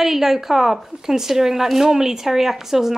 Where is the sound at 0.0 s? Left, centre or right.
Centre.